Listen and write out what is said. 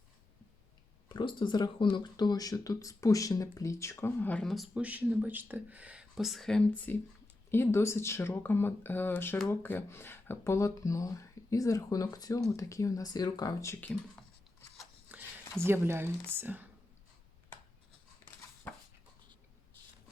Просто за рахунок того, що тут спущене плічко, гарно спущене, бачите, по схемці, і досить широке полотно. І за рахунок цього такі у нас і рукавчики з'являються.